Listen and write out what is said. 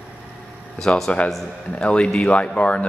This also has an LED light bar in the